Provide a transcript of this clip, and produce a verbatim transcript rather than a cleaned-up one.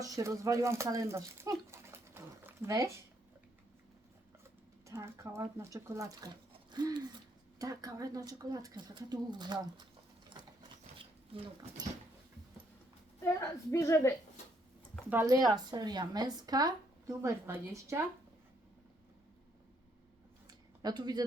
Się rozwaliłam kalendarz. Weź. Taka ładna czekoladka. Taka ładna czekoladka, taka duża. No patrz. Teraz bierzemy Balea seria męska, numer dwadzieścia. Ja tu widzę.